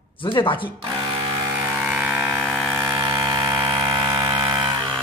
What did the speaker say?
直接打击。